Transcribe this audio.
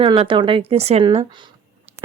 ᱚᱱᱟᱛᱮ ᱚᱸᱰᱮ ᱜᱮᱠᱤᱱ ᱥᱮᱱ ᱮᱱᱟ᱾